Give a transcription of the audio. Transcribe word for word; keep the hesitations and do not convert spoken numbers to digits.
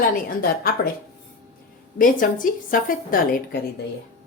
અંદર આપણે બે ચમચી સફેદ તલ એડ કરી દઈએ.